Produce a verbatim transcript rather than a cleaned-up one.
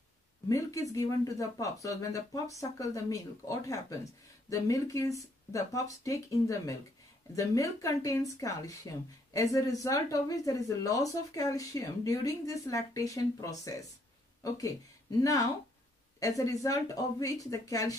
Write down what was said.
Milk is given to the pup. So when the pups suckle the milk, what happens? The milk is, the pups take in the milk. The milk contains calcium. As a result of which there is a loss of calcium during this lactation process. Okay, now as a result of which the calcium